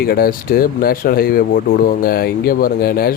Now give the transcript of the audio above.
கடாச்சிட்டு national highway போட்டு விடுவோங்க. இங்கே பாருங்கள்.